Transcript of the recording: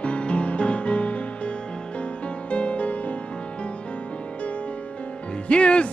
Here's